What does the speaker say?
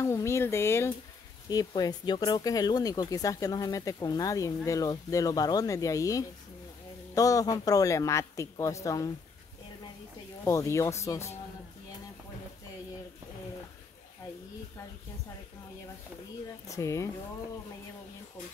Humilde él, y pues yo creo que es el único quizás que no se mete con nadie de los varones de allí. Todos son problemáticos, son Él me dice, yo odiosos. Si tiene o no tiene, pues ahí cada quien sabe cómo lleva su vida. Sí. Yo me llevo bien con